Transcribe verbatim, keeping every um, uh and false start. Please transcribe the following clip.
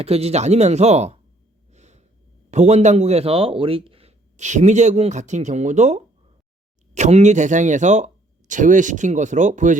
밝혀지지 않으면서 보건당국에서 우리 김희재 군 같은 경우도 격리 대상에서 제외시킨 것으로 보여집니다.